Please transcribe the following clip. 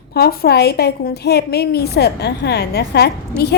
เพราะ flight ไปกรุงเทพไม่มีเสิร์ฟอาหารนะคะ มีแค่